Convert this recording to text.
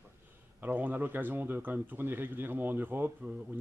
Alors on a l'occasion de quand même tourner régulièrement en Europe, au